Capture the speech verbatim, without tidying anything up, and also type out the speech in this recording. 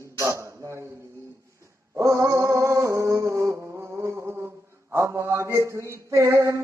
বানাইলি। ও আমারে তুই প্রেম।